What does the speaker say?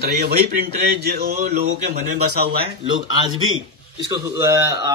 ये वही प्रिंटर है जो लोगों के मन में बसा हुआ है। लोग आज भी इसको।